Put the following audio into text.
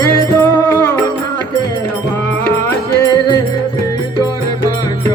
દો ના દેવાશે રે. બીજો રે.